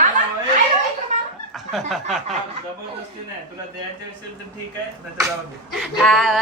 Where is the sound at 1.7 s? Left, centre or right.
Centre.